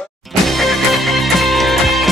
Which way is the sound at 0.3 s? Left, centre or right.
Centre.